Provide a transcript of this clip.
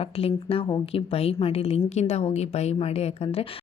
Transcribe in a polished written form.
ಲಿಂಕ್ನ ಹೋಗಿ ಬೈ ಮಾಡಿ, ಲಿಂಕಿಂದ ಹೋಗಿ ಬೈ ಮಾಡಿ. ಯಾಕಂದರೆ.